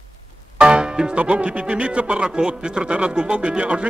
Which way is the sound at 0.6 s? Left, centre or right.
Right.